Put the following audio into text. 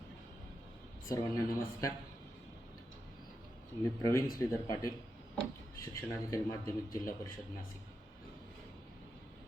सर्वांना नमस्कार. मी प्रवीण श्रीधर पाटील, शिक्षणाधिकारी, माध्यमिक, जिल्हा परिषद, नाशिक.